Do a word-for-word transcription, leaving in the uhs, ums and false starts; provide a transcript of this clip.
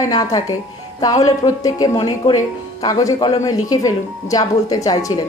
না থাকে, তাহলে প্রত্যেককে মনে করে কাগজে কলমে লিখে ফেলুন যা বলতে চাইছিলেন।